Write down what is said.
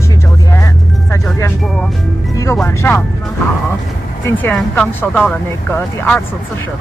去酒店，在酒店过一个晚上。好，今天刚收到了那个第二次测试。